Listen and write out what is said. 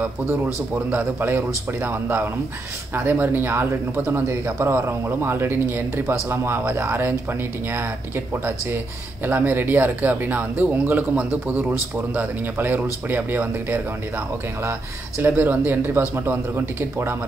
புது ரூல்ஸு பொருந்தாது, பழைய ரூல்ஸ் படி தான் வந்தாகணும். அதே மாதிரி நீங்கள் ஆல்ரெடி 31ஆம் தேதிக்கு அப்புறம் வர்றவங்களும் ஆல்ரெடி நீங்கள் என்ட்ரி பாஸ்லாம் அரேஞ்ச் பண்ணிட்டீங்க, டிக்கெட் போட்டாச்சு, எல்லாமே ரெடியாக இருக்குது அப்படின்னா வந்து உங்களுக்கும் வந்து புது ரூல்ஸ் பொருந்தாது. நீங்கள் பழைய ரூல்ஸ் படி அப்படியே வந்துக்கிட்டே இருக்க வேண்டியதான். ஓகேங்களா? சில பேர் வந்து என்ட்ரி பாஸ் மட்டும் வந்திருக்கும், டிக்கெட் போடாமல்.